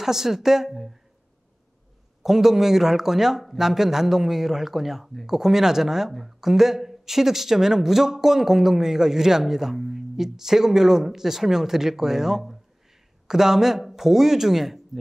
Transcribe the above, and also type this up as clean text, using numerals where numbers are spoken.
샀을 때 공동명의로 할 거냐, 남편 단독명의로 할 거냐, 그거 고민하잖아요. 근데 취득 시점에는 무조건 공동명의가 유리합니다. 이 세금별로 설명을 드릴 거예요. 그 다음에 보유 중에.